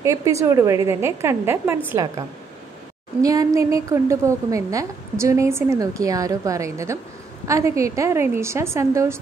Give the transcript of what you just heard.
Episode വഴി തന്നെ കണ്ട് മനസ്സിലാക്കാം. ഞാൻ നിന്നെ കൊണ്ടുപോകുമെന്ന് ജുനൈസിനെ നോക്കി ആരോ പറയുന്നതും അത് കേട്ട് റെനീഷ സന്തോഷ.